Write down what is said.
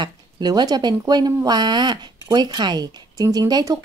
หรือว่าจะเป็นกล้วยน้ำว้า กล้วยไข่ จริงๆได้ทุก